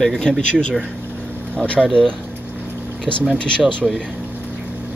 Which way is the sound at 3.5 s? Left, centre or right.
Left.